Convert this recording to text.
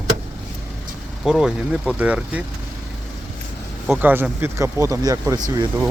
Пороги не подерті. Покажемо під капотом, як працює двигун.